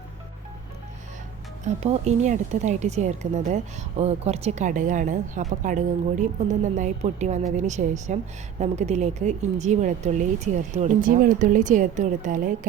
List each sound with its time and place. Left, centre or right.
1.6 s speech: right